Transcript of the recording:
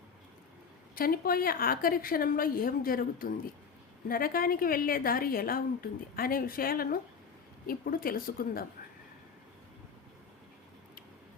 చనిపోయే ఆఖరి క్షణంలో ఏం జరుగుతుంది? నరకానికి వెళ్ళే దారి ఎలా ఉంటుంది అనే విషయాలను ఇప్పుడు తెలుసుకుందాం.